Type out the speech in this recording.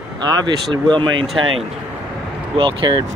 Obviously well maintained, well cared for.